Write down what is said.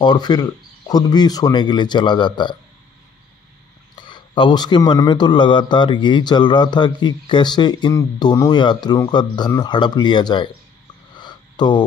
और फिर खुद भी सोने के लिए चला जाता है। अब उसके मन में तो लगातार यही चल रहा था कि कैसे इन दोनों यात्रियों का धन हड़प लिया जाए। तो।